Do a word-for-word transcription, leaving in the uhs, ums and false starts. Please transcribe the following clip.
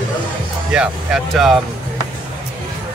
Yeah, at um,